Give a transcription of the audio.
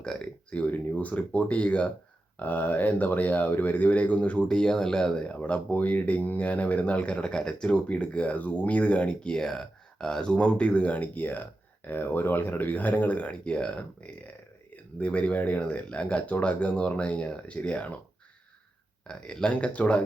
ആൾക്കാർ. ഒരു news report ചെയ്യുക, എന്താ പറയുക, ഒരു പരിധി വരെയൊക്കെ ഒന്ന് ഷൂട്ട് ചെയ്യുക എന്നല്ലാതെ അവിടെ പോയിട്ട് ഇങ്ങനെ വരുന്ന ആൾക്കാരുടെ കരച്ചിൽ ഒപ്പിയെടുക്കുക, സൂം ചെയ്ത് കാണിക്കുക, സൂം ഔട്ട് ചെയ്ത് കാണിക്കുക, ഓരോ ആൾക്കാരുടെ വികാരങ്ങൾ കാണിക്കുക, എന്ത് പരിപാടിയാണത്? എല്ലാം കച്ചവടമാക്കുക എന്ന് പറഞ്ഞു കഴിഞ്ഞാൽ ശരിയാണോ? എല്ലാം കച്ചവടമാക്കുക.